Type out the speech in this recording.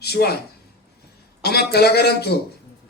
शिवाय आम्हा कलाकारांचं.